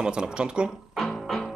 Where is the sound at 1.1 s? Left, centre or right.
Centre.